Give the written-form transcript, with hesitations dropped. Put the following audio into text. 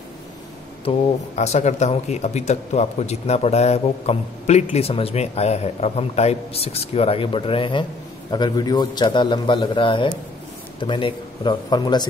तो आशा करता हूँ कि अभी तक तो आपको जितना पढ़ाया है वो कम्प्लीटली समझ में आया है। अब हम टाइप 6 की ओर आगे बढ़ रहे हैं। अगर वीडियो ज़्यादा लंबा लग रहा है तो मैंने एक फार्मूला।